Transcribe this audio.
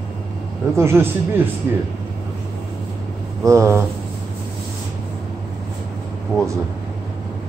Это же сибирские. Да. Козы.